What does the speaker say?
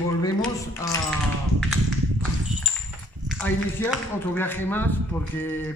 Volvemos a iniciar otro viaje más porque